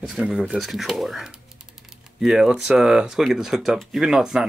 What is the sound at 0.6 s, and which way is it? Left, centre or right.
Speech, centre.